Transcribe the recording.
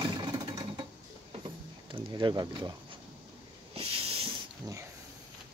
또 내려가기도 하고. 예.